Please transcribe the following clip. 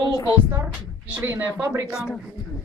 Полстар, швейная фабрика.